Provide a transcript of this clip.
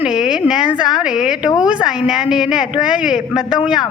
တွေနံစားတွေတူးဆိုင်နံတွေနဲ့တွဲ၍မသုံးရ။